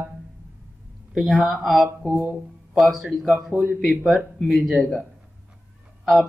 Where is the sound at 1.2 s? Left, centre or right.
Centre.